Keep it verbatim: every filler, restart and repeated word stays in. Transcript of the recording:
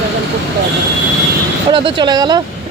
ওরা তো চলে গেল।